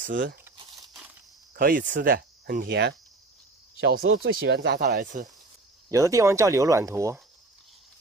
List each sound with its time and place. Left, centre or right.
0.0 s speech: right
1.5 s speech: right
4.1 s speech: right
5.9 s speech: centre